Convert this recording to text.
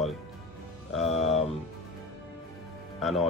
And all.